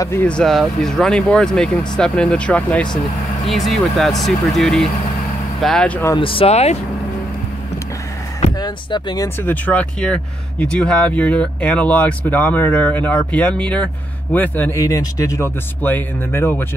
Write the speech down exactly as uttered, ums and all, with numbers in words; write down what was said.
These, uh, these running boards making stepping in the truck nice and easy with that Super Duty badge on the side. And stepping into the truck here, you do have your analog speedometer and R P M meter with an eight inch digital display in the middle, which